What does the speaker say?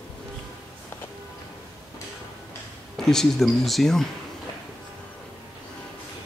This is the museum.